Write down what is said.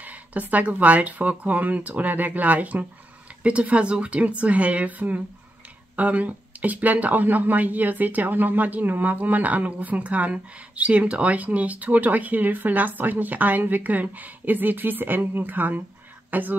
Dass da Gewalt vorkommt oder dergleichen. Bitte versucht ihm zu helfen. Ich blende auch nochmal hier, seht ihr auch nochmal die Nummer, wo man anrufen kann. Schämt euch nicht, holt euch Hilfe, lasst euch nicht einwickeln. Ihr seht, wie es enden kann. Also.